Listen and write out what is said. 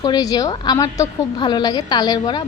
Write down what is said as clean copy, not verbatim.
করে যেও। আমার তো খুব ভালো লাগে তালের বড়া।